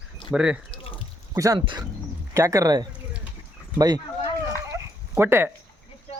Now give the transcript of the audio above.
ಬರ್ರಿ. ಕುಶಾಂತ್, ಕ್ಯಾ ಕರ್ ರೇ ಬೈ? ಕೊಟ್ಟೆ.